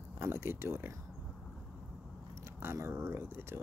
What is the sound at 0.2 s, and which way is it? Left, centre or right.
Speech, right.